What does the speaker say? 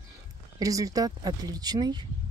Результат отличный.